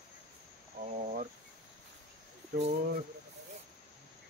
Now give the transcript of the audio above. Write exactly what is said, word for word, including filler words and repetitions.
और तो।